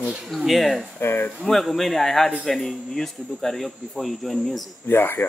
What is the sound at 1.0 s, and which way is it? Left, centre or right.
Speech, left.